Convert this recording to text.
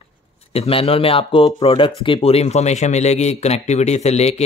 इस मैनुअल में आपको प्रोडक्ट्स की पूरी इंफॉर्मेशन मिलेगी, कनेक्टिविटी से लेके।